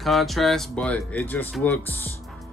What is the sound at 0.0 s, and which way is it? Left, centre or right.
Speech, centre.